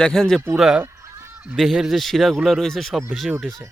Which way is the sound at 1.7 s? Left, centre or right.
Centre.